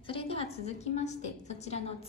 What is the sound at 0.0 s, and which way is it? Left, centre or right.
A woman's voice, centre.